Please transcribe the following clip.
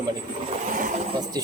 മണിക്ക് ഫസ്റ്റ്.